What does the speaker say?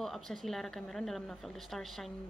Obsesi Lara Cameron dalam novel The Stars Shine.